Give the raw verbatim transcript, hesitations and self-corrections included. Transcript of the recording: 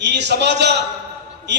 ಈ ಸಮಾಜ. ಈ.